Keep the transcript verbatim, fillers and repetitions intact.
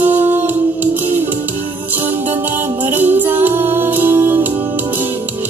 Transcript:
좀 더 나.